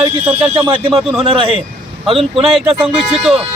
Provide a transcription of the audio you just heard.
महायुती सरकारच्या माध्यमातून होणार आहे. अजून पुन्हा एकदा सांगू इच्छितो.